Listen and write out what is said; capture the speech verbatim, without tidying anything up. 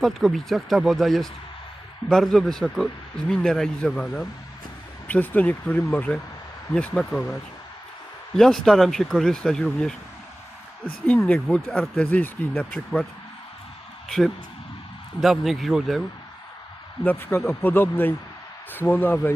Patkowicach ta woda jest bardzo wysoko zmineralizowana, przez to niektórym może nie smakować. Ja staram się korzystać również z innych wód artezyjskich na przykład, czy dawnych źródeł, na przykład o podobnej słonawej.